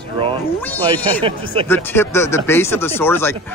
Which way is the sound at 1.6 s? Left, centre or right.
Centre.